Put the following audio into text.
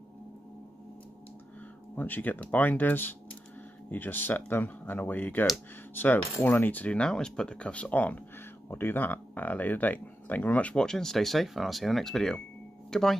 Once you get the binders, you just set them and away you go. So all I need to do now is put the cuffs on. I'll do that at a later date. Thank you very much for watching, stay safe, and I'll see you in the next video. Goodbye.